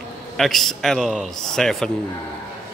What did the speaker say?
XL7.